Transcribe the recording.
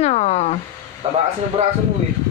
No. Taba kasi ng braso mo eh.